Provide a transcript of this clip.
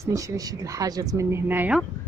نشري شي الحاجات من هنايا.